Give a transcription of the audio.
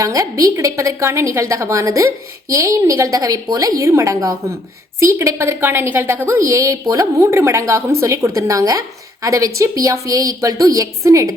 B கிடைப்பதற்கான நிகழ்தகவானது ஏயின் நிகழ்தகவை போல 2 மடங்காகும். சி கிடைப்பதற்கான நிகழ்தகவு ஏஐ போல 3 மடங்காகும் சொல்லி கொடுத்திருந்தாங்க. அதை வச்சு P of A equal to எக்ஸ்ன்னு எடுத்து.